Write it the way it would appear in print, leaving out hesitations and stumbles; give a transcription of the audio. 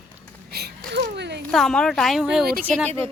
তো আমারও টাইম হয়ে উঠছে না।